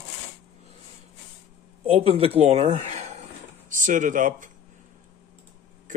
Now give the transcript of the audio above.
Open the cloner, set it up.